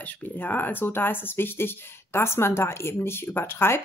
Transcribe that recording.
Ja, also da ist es wichtig, dass man da eben nicht übertreibt.